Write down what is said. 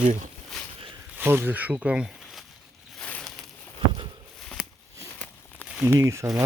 Chodzę, szukam. Nic, ale.